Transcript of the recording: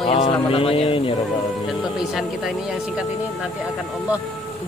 Yang selama-lamanya. Amin ya rabbal alamin. Dan perpisahan kita ini yang singkat ini nanti akan Allah.